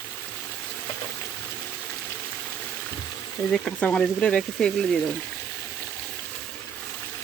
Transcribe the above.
এই যে কাঁচামরিচগুলো রেখেছি, এগুলো দিয়ে দেবো।